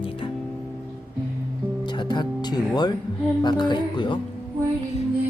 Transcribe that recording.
자, 타투월 마크가 있고요.